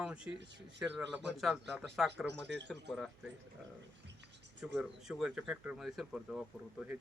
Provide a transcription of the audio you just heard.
अंशी शरीराला पण चालतं. आता साखरेमध्ये सल्फर असतंय, शुगरच्या फॅक्टरीमध्ये सल्फरचा वापर होतो. हे.